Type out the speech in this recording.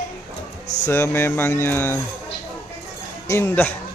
Sememangnya indah.